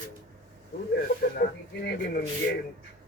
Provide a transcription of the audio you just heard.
Tutte se na. Kini bi mvmye.